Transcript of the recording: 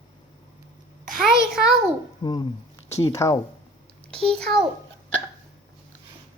ไข่เข้า ขี้เถ้า ขี้เถ้า